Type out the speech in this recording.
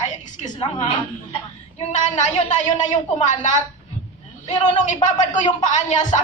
Ay, excuse lang ha. Yung nana, yun na yung kumalat. Pero nung ibabad ko yung paa niya sa